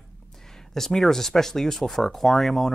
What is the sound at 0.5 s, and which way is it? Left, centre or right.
Speech, centre.